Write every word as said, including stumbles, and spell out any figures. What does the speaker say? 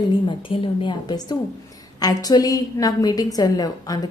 మధ్యలోనే ఆపేస్తూ, యాక్చువల్లీ నాకు మీటింగ్స్ ఏం లేవు, అందుకే.